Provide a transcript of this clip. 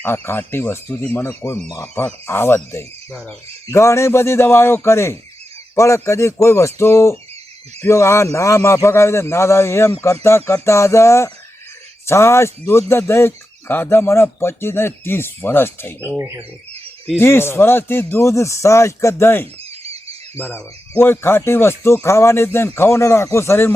આ ખાટી વસ્તુથી મને કોઈ માફક આવત નહીં. ઘણી બધી દવાઓ કરી પણ કદી કોઈ વસ્તુ ઉપયોગ આ ના માફક આવે તો ના આવે. એમ કરતાં કરતાં આજે છાશ, દૂધ ને દહીં ખાધા મને 25 નહીં 30 વર્ષ થઈ ગયા. 30 વર્ષથી દૂધ, છાશ કે દહીં, કોઈ ખાટી વસ્તુ ખાવાની જ નહીં. ખાવ ને આખું શરીર.